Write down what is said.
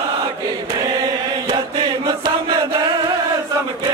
کیویں یتیم سمدن، سم کے۔